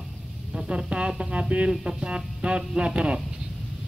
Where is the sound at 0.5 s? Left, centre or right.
Centre.